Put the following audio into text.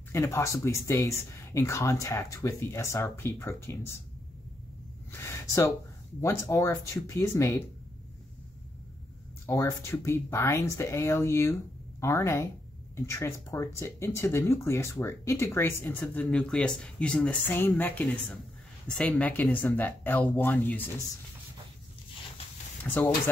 And it possibly stays in contact with the SRP proteins. So once ORF2p is made, ORF2p binds the ALU RNA and transports it into the nucleus, where it integrates into the nucleus using the same mechanism that L1 uses. So what was